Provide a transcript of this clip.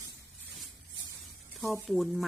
ท่อปูนใหม่